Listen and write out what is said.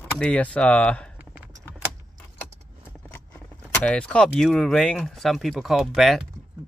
This it's called beauty ring. Some people call